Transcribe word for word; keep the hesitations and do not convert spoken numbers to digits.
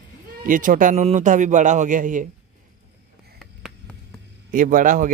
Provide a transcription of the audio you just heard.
ये छोटा नुन्नू था, अभी बड़ा हो गया। ये ये बड़ा हो गया।